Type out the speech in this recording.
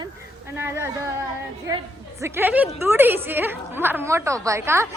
અને આ કેવી દૂડી છે મારો મોટો ભાઈ કા.